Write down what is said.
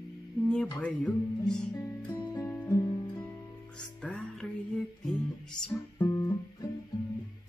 Не боюсь. Старые письма.